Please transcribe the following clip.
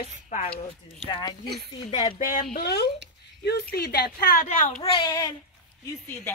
Spiral design. You see that bamboo? You see that Paldao red? You see that